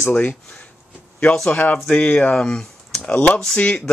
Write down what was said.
Easily. You also have the Loveseat,